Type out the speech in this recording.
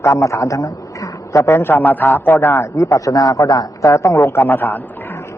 กรรมฐานทั้งนั้น ค่ะ จะเป็นสมถะก็ได้ วิปัสสนาก็ได้ แต่ต้องลงกรรมฐาน ค่ะ